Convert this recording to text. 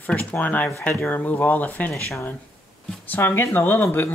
First one I've had to remove all the finish on. So I'm getting a little bit